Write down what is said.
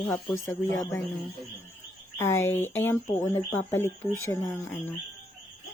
Po sa guyabano ay ayan po, nagpapalit po siya ng ano.